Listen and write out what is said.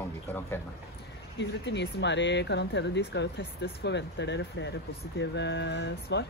Mange i karantene. De 39 som er i karantene, de skal jo testes. Forventer dere flere positive svar?